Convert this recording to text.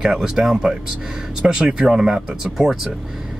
Catless downpipes, especially if you're on a map that supports it.